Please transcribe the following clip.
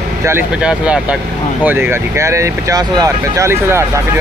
40-50 हज़ार तक हो जाएगा जी। कह रहे हैं जी 50,000 रुपये, 40,000 तक जो।